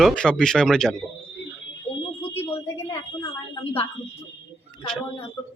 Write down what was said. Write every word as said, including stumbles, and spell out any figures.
সব বিষয়ে আমরা জানবো। অনুভূতি বলতে গেলে এখন আমার আমি বাকরুদ্ধ, কারণ।